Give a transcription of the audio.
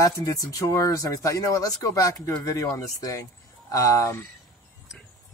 Left and did some chores, and we thought, you know what, let's go back and do a video on this thing.